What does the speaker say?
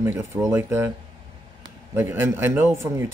Make a throw like that. Like, and I know from your